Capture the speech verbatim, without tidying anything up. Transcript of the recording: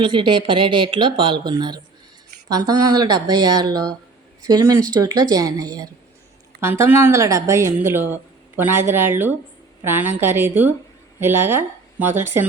Day పరేడేట్లో పాల్గొన్నారు. పంతొమ్మిది వందల డెబ్భై ఆరులో ఫిల్మ్ ఇన్స్టిట్యూట్లో జాయిన్ అయ్యారు. పంతొమ్మిది వందల డెబ్భై ఎనిమిదిలో పునాదిరాళ్ళు, ప్రాణం ఖరీదు ఇలాగా మొదటి సినిమా.